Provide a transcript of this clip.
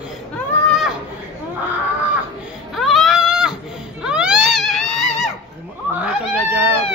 हिमाचल जाके आया।